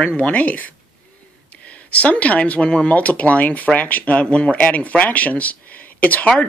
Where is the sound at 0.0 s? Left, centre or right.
Centre.